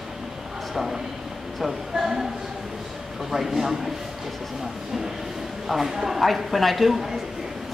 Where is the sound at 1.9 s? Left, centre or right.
Centre.